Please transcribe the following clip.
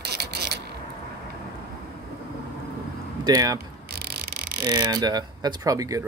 Damp, and that's probably good.